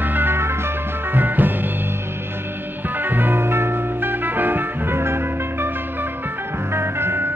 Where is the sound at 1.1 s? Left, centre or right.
Right.